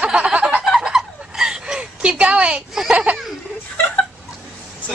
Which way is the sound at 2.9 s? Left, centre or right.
Right.